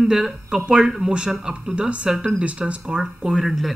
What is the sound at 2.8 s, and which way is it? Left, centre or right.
Speech, centre.